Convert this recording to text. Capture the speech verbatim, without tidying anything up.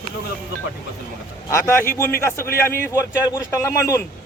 आता ही भूमिका सगळी आम्ही वरच्या वरिष्ठांना मांडून.